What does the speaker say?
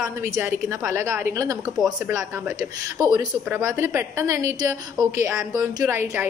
എന്ന് വിചാരിക്കുന്ന പല കാര്യങ്ങളും നമുക്ക് പോസിബിൾ ആക്കാൻ പറ്റും. അപ്പോൾ ഒരു സുപ്രഭാതത്തിൽ പെട്ടെന്ന് എണീറ്റ് "Okay, I am going to write. I